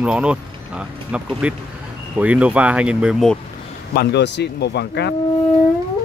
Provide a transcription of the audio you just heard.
Nó luôn. Đó, nắp cốp đít của Innova 2011, bản G xịn màu vàng cát.